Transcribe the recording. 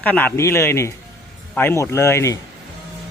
ขนาดนี้เลยนี่ ไปหมดเลยนี่